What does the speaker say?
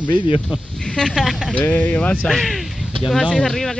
Vídeo. ¿Qué pasa? Aquí andamos. Arriba.